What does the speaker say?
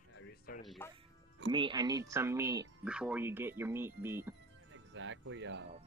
I restarted the game. Meat, I need some meat before you get your meat beat. Exactly.